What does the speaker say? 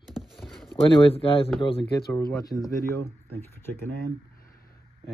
Well, anyways, guys and girls and kids who was watching this video, thank you for checking in.